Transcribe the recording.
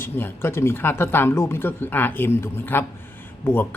เนี่ยก็จะมีค่าถ้าตามรูปนี่ก็คือ Rm ถูกไหมครับ บวก